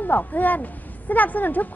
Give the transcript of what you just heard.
บอกเพื่อน สนับสนุนทุก